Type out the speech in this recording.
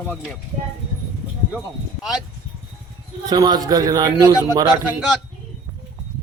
मागणी आहे. आज समाज गर्जना न्यूज मराठी. मतदारसंघात.